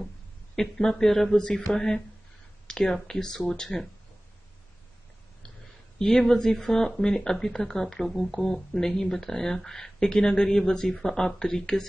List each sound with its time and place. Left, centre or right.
0.6 s speech: centre
5.9 s speech: centre